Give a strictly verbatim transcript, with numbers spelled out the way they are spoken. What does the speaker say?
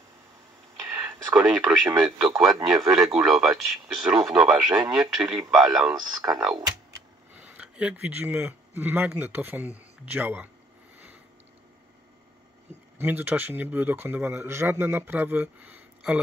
Z kolei prosimy dokładnie wyregulować zrównoważenie, czyli balans kanałów. Jak widzimy, magnetofon działa. W międzyczasie nie były dokonywane żadne naprawy, ale